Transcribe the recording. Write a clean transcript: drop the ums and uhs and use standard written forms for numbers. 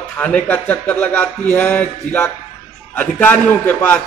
थाने का चक्कर लगाती है, जिला अधिकारियों के पास।